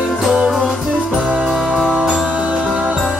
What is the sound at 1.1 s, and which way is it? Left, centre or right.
Music, right.